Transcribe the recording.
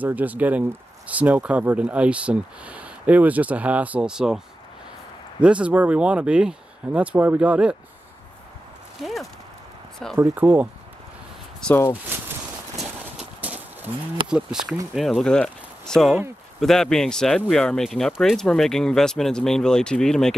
Are just getting snow covered and ice, and it was just a hassle. So this is where we want to be, and that's why we got it. Yeah. So pretty cool. So flip the screen. Yeah, look at that. So with that being said, we are making upgrades. We're making investment into Maineville ATV to make